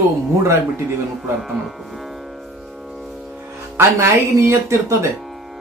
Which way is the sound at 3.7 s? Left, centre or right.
Right.